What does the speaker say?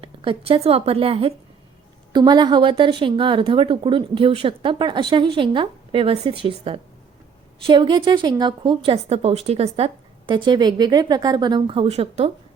कच्च्याच वापरल्या आहेत. तुम्हाला हवं तर शेंगा अर्धवट उकडून घेऊ शकता, पण अशाही शेंगा व्यवस्थित शिजतात. शेवग्याच्या शेंगा खूप जास्त पौष्टिक असतात. त्याचे वेगवेगळे प्रकार बनवून खाऊ शकतो.